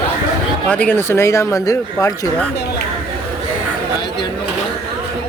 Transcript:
பார்த்தீங்கன்னு சொன்னால் இதான் வந்து பால்சுறா. 1800.